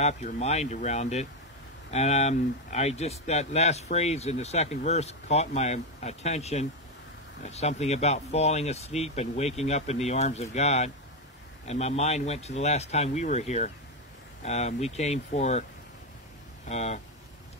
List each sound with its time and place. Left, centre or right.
0.0 s speech: left
16.6 s speech: left